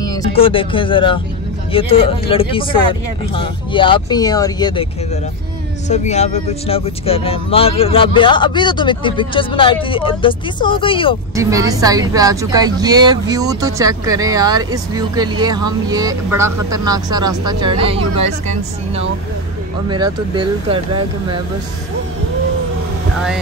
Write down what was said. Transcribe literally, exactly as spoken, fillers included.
इनको देखें जरा, ये तो लड़की सो, हाँ ये आप ही हैं। और ये देखें जरा, सब यहाँ पे कुछ ना कुछ कर रहे हैं। माँ राबिया, अभी तो तुम इतनी पिक्चर्स बना रही थी, दस्ती सो गई हो। जी मेरी साइड पे आ चुका है। ये व्यू तो चेक करें यार, इस व्यू के लिए हम ये बड़ा खतरनाक सा रास्ता चढ़ रहे हैं। You guys can see now. और मेरा तो दिल कर रहा है कि मैं बस आए।